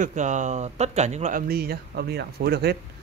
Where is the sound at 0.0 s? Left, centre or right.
Right.